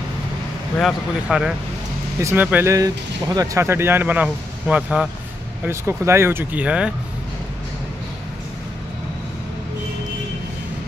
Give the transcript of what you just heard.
मैं आप सबको दिखा रहे हैं। इसमें पहले बहुत अच्छा सा डिज़ाइन बना हुआ था, अब इसको खुदाई हो चुकी है।